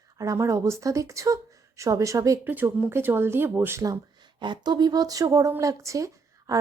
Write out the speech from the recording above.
আর আমার অবস্থা দেখছো, সবে সবে একটু চোখ মুখে জল দিয়ে বসলাম, এত বীভৎস গরম লাগছে। আর।